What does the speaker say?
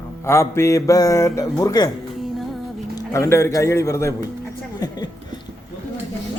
Happy birthday മുറുക്ക്. അവന്റെ ഒരു കൈയടി വെറുതെ പോയി.